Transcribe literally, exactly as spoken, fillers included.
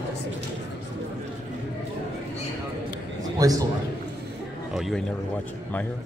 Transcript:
This boy's still alive. Oh, you ain't never watched My Hero?